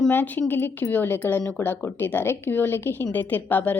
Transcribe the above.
Matching ಇಲ್ಲಿ ಕಿವಿಯೋಲೆಗಳನ್ನು ಕೂಡ ಕೊಟ್ಟಿದ್ದಾರೆ. ಕಿವಿಯೋಲೆಗೆ ಹಿಂದೆ ತಿರ್ಪ ಬರುತ್ತೆ.